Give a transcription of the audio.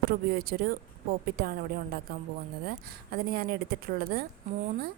ഉപയോഗിച്ചൊരു പോപ്പിറ്റാണ് ഇവിടെ ഉണ്ടാക്കാൻ പോകുന്നത്. അതിന് ഞാൻ എടുത്തിട്ടുള്ളത് 3.